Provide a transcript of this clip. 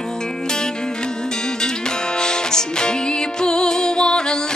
You. Some people wanna.